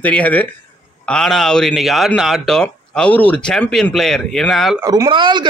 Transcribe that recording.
தெரியாது. ஆனால் அவர் இன்னைக்கு ஆடின ஆட்டம், அவர் ஒரு சாம்பியன் பிளேயர். ஏன்னா ரொம்ப நாள்.